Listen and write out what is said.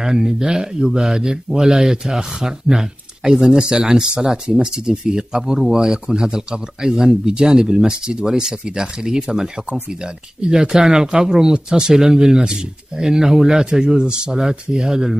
النداء يبادر ولا يتأخر. نعم. أيضا يسأل عن الصلاة في مسجد فيه قبر، ويكون هذا القبر أيضا بجانب المسجد وليس في داخله، فما الحكم في ذلك؟ إذا كان القبر متصلا بالمسجد فإنه لا تجوز الصلاة في هذا.